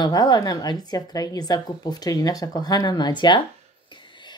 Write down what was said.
Nam Alicja w Krainie Zakupów, czyli nasza kochana Madzia.